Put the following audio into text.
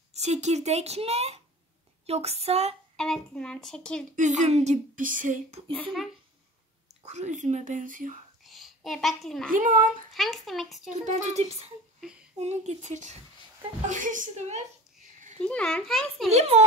Çekirdek mi? Yoksa Evet Limon, çekirdek. Üzüm gibi bir şey. Bu üzüm. Kuru üzüme benziyor. Bak Limon. Limon. Hangisini yemek istiyorsun? Dur ben tutayım, sen onu getir. Ben şunu ver. Limon hangisini yemek Limon.